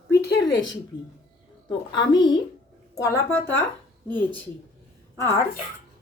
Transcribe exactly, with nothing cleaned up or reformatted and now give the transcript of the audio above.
পিঠের রেসিপি। তো আমি কলা পাতা নিয়েছি আর।